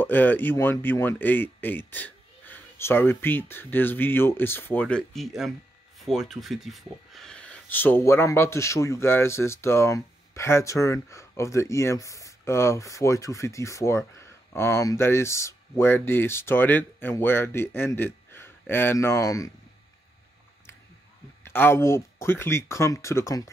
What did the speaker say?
E1B1A8. So I repeat, this video is for the EM4254. So what I'm about to show you guys is the pattern of the EM4254. That is where they started and where they ended. And I will quickly come to the conclusion.